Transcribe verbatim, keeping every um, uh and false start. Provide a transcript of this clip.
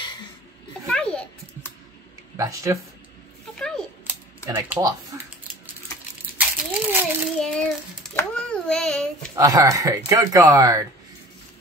I got it. Maschiff. I got it. And a cloth. You, you, you win. Alright, code card.